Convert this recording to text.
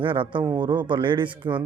ரத்தம் ஊறும். இப்போ லேடிஸ்க்கு வந்து.